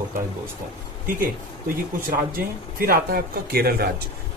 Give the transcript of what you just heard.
होता है दोस्तों। ठीक है, तो ये कुछ राज्य हैं। फिर आता है आपका केरल राज्य।